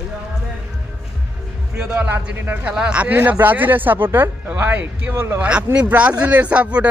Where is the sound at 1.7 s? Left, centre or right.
Right.